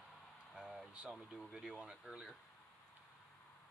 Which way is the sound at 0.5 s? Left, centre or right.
Centre.